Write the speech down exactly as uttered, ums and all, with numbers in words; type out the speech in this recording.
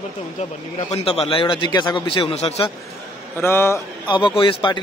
हुन्छ भन्ने कुरा पनि तपाईहरुलाई एउटा जिज्ञासाको विषय हुन सक्छ। र अबको यस पार्टी।